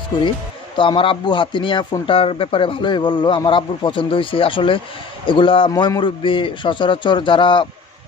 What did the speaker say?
করি। তো আমার আব্বু হাতে নিয়ে ফোনটার ব্যাপারে ভালোই বললো, আমার আব্বুর পছন্দ হয়েছে। আসলে এগুলা ময় মুরব্বী সচরাচর যারা।